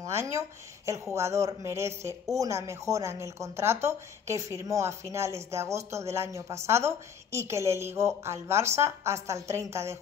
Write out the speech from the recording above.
Año. El jugador merece una mejora en el contrato que firmó a finales de agosto del año pasado y que le ligó al Barça hasta el 30 de